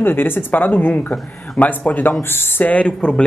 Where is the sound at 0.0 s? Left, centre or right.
Left.